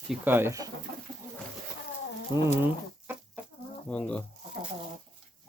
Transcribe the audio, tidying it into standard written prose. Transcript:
Тікаєш. Угу. Воно.